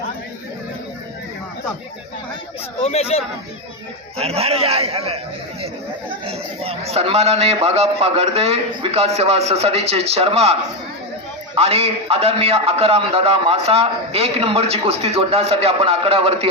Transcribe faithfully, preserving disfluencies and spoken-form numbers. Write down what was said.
सन्मानाने भागाप्पा गडदे, विकास सेवा सोसायटीचे चेअरमन आणि आदरणीय अकराम दादा मासा, एक नंबरची कुस्ती जोडण्यासाठी आपण आकड्यावरती.